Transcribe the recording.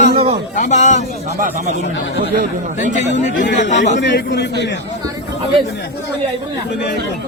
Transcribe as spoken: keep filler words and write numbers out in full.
थांबा थांबा थांबा, दोन मिनिटं. त्यांचे युनिट. इकडून या, इकडून, इकडून या. इकडून या, इकडून या. इकडून या, इकडून.